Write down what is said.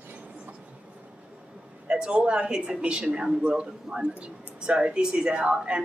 That's all our heads of mission around the world at the moment. So this is our